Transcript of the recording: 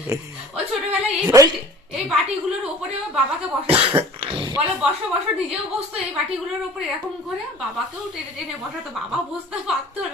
ও ছোটবেলায় এই বাটিগুলোর ওপরে ও বাবাকে বসাতো, বলে বসো বসো, নিজেও বসতো এই বাটিগুলোর ওপরে এরকম করে, বাবাকেও টেনে টেনে বসাতো, বাবা বসতে পারতো।